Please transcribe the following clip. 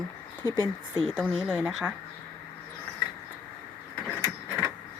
ที่เป็นสีตรงนี้เลยนะคะ